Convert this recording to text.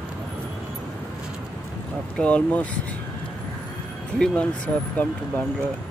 After almost 3 months, I've come to Bandra.